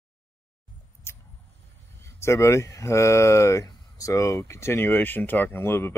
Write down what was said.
So everybody, so continuation, talking a little bit.